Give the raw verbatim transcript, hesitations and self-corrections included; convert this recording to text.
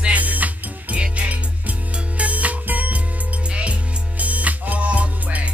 Sanders. Yeah, A. A. All the way.